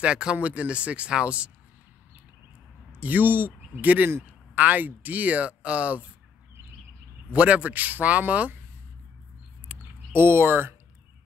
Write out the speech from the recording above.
That come within the sixth house, you get an idea of whatever trauma or